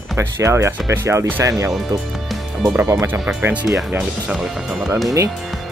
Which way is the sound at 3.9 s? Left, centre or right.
Centre.